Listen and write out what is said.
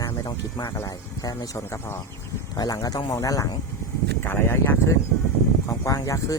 น้าไม่ต้องคิดมากอะไร แค่ไม่ชนก็พอ ถอยหลังก็ต้องมองด้านหลัง กะระยะยากขึ้น ความกว้างยากขึ้น